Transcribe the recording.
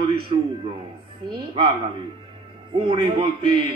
Di sugo. Sì. Guarda lì. Un involtino.